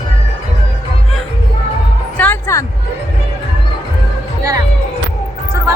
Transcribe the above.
छान छान. सुरुवात.